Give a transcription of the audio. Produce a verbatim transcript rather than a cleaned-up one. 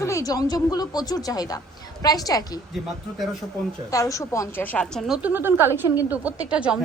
এই জমজমগুলো প্রচুর চাহিদা। প্রাইসটা কি? জি, মাত্র তেরোশো পঞ্চাশ। তেরোশো পঞ্চাশ। আচ্ছা, নতুন নতুন কালেকশন কিন্তু প্রত্যেকটা জম।